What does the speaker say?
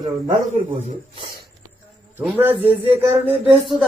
ভালো করে বোঝো, তোমরা যে যে কারণে ব্যস্ত।